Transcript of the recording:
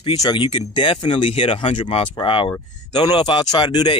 Speedtruck, you can definitely hit 100 miles per hour. Don't know if I'll try to do that.